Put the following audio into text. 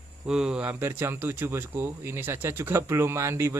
Hampir jam 7 bosku. Ini saja juga belum mandi.